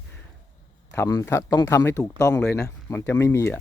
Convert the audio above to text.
ทำถ้าต้องทำให้ถูกต้องเลยนะ มันจะไม่มีอ่ะ